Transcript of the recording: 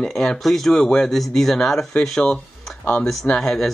And please do aware, these are not official. This has